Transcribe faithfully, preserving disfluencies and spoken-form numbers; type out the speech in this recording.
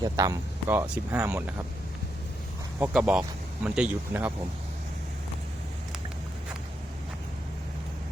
จะต่ำก็ สิบห้า หมดนะครับ เพราะกระบอกมันจะหยุดนะครับผม